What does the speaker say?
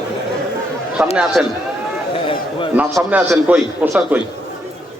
সামনে আছেন না? সামনে আছেন কই? পোস্টার কই?